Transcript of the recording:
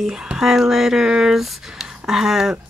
Highlighters. I have.